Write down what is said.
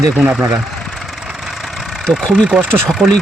দেখুন আপনারা। তো খুবই কষ্ট সকলেই।